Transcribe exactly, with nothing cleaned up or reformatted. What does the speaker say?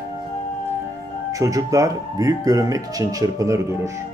Çocuklar büyük görünmek için çırpınır durur.